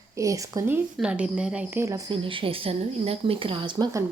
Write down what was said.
వేసుకొని నా డిన్నర్ అయితే ఇలా ఫినిష్ చేస్తాను. ఇందాక మీకు రాజ్మా.